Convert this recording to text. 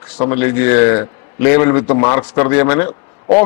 समझ लीजिए label with marks कर दिया मैंने। और।